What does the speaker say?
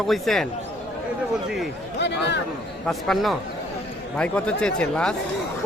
কইছেন? 55। ভাই কত চেয়েছে লাস্ট?